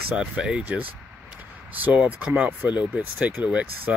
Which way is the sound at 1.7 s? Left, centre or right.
Centre.